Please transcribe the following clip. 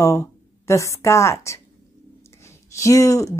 The Scot. Hugh.